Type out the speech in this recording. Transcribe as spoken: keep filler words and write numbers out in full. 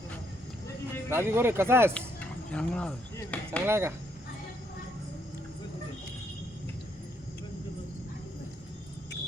राजू गोरे, कसा आहेस? चांगला. चांगला आहे का?